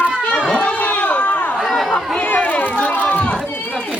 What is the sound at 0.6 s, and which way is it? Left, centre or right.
Run, left.